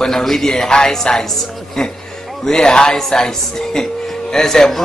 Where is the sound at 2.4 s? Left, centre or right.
Centre.